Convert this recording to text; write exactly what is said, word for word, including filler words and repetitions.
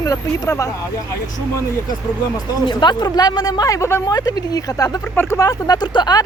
За свої права. А, я, а якщо в мене якась проблема сталася, Ні, у вас то ви- проблеми немає, бо ви можете від'їхати, а ви припаркувалися на тротуар.